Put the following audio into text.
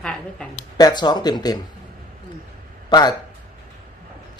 พระคือกัน 82เต็มๆป้า